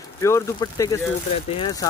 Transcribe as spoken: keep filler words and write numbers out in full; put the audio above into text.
Pure दुपट्टे के suit रहते हैं।